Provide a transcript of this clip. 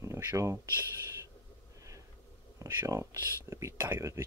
No shorts. No shorts. They'll be tired.